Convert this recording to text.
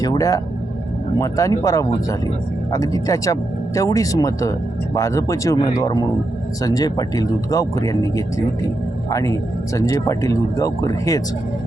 जेवढ्या मतांनी पराभूत झाले, अगदी त्याच्या तेवढीच मतं भाजपचे उमेदवार म्हणून संजय पाटील दुधगावकर यांनी घेतली होती आणि संजय पाटील दुधगावकर हेच.